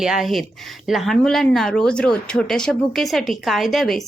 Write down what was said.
आहेत. लहान मुलांना रोज रोज छोट्याशा भुकेसाठी काय द्यावे?